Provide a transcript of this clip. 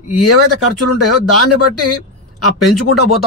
ఏవైతే ఖర్చులు ఉంటాయో దాన్ని బట్టి ఆ పెంచుకుంటూ పోతా.